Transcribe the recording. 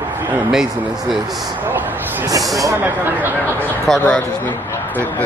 How amazing is this? Car garages, man.